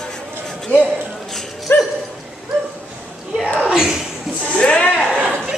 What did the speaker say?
Yeah. Yeah. Yeah.